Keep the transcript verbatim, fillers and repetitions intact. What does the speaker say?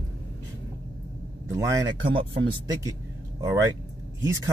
The lion that come up from his thicket, all right, he's coming.